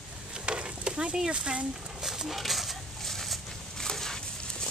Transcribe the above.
Can I be your friend?